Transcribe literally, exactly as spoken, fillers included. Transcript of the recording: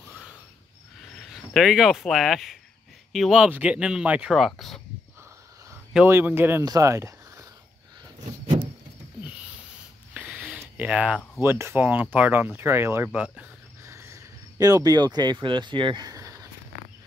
There you go, Flash. He loves getting into my trucks. He'll even get inside. Yeah, wood's falling apart on the trailer, but it'll be okay for this year.